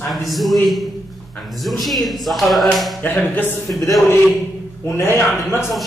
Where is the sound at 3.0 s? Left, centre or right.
Left.